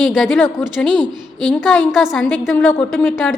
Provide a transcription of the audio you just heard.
గదిలో కూర్చుని ఇంకా ఇంకా సందిగ్ధంలో కొట్టుమిట్టాడు.